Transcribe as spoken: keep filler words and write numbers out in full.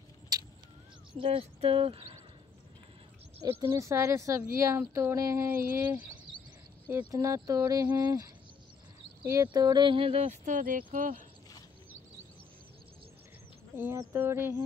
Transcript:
दोस्तों इतने सारे सब्जियां हम तोड़े हैं, ये इतना तोड़े हैं, ये तोड़े हैं दोस्तों, देखो यहाँ तोड़े हैं।